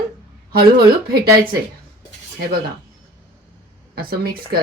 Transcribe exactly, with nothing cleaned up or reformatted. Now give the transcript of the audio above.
हळूहळू फेटायचंय. हे बघा, असं मिक्स.